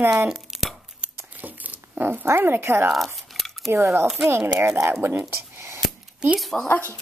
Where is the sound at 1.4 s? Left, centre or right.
Right.